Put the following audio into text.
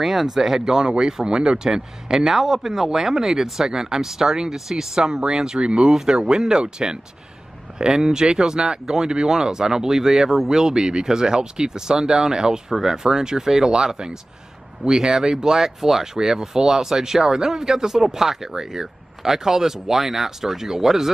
Brands that had gone away from window tint, and now up in the laminated segment, I'm starting to see some brands remove their window tint. And Jayco's not going to be one of those. I don't believe they ever will be, because it helps keep the sun down, it helps prevent furniture fade, a lot of things. We have a black flush, we have a full outside shower, and then we've got this little pocket right here. I call this why not storage. You go, what is this?